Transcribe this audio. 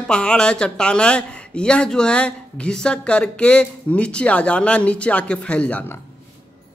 पहाड़ है, चट्टान है, यह जो है घिसक करके नीचे आ जाना, नीचे आके फैल जाना।